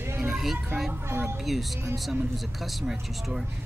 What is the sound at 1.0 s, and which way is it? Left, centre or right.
Speech, right.